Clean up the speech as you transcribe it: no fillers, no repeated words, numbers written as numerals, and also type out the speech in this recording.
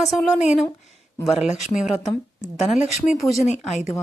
మాసంలో నేను వరలక్ష్మి వ్రతం, ధనలక్ష్మి పూజని 5